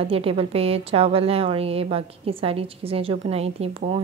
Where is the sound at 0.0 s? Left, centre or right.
Right.